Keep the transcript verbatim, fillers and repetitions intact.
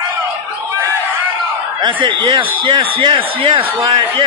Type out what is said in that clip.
That's it. Yes, yes, yes, yes, Wyatt. Yes.